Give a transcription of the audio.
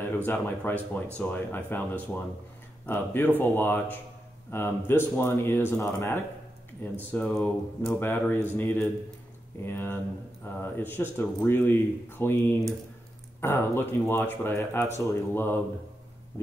It was out of my price point, so I found this one. Beautiful watch. This one is an automatic, and so no battery is needed. And it's just a really clean looking watch, but I absolutely loved